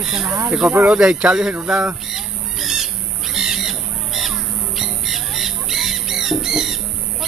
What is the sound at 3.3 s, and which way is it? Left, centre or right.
Crow, centre.